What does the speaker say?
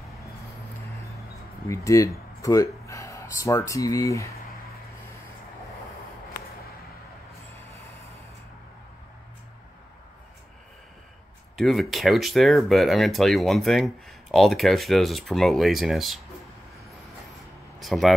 We did put smart TV. Do have a couch there, but I'm going to tell you one thing. All the couch does is promote laziness. Sometimes.